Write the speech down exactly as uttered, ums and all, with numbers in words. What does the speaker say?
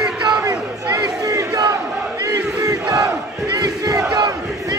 W, E C W, E C W, E C W.